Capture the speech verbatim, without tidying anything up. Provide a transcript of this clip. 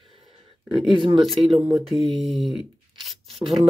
እዩ ዝመፅእ ኢሎሞ እቲ ፅፍርና።